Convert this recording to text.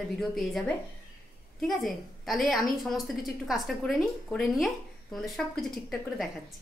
Video পেয়ে যাবে, ঠিক আছে? তাহলে আমি সমস্ত কিছু একটু কাজটা করে নিই, করে নিয়ে তোমাদের সব কিছু ঠিকঠাক করে দেখাচ্ছি।